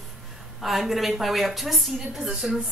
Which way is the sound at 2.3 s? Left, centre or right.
Centre.